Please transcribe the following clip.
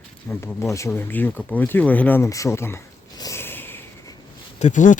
Ми побачили, бджілка полетіла, і глянемо, що там. Тепло.